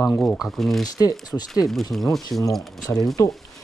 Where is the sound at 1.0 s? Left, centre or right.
Left.